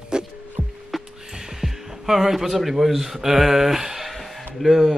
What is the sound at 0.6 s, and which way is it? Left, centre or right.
Music, right.